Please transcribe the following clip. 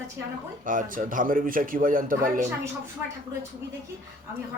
96। আচ্ছা, ধামের বিষয় কীভাবে জানতে পারলেন? আমি সবসময় ঠাকুরের ছবি দেখি। আমি।